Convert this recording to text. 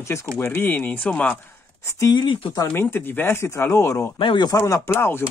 Francesco Guerrini, insomma, stili totalmente diversi tra loro. Ma io voglio fare un applauso.